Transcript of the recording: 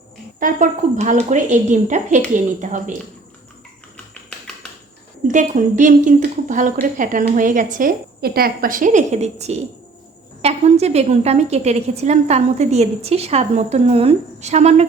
তারপর খুব ভালো করে এই ডিমটা ফেটিয়ে নিতে হবে। দেখুন, ডিম কিন্তু খুব ভালো করে ফেটানো হয়ে গেছে। এটা একপাশে রেখে দিচ্ছি। এখন যে বেগুনটা আমি কেটে রেখেছিলাম তার মধ্যে দিয়ে দিচ্ছি স্বাদ মতো নুন, সামান্য।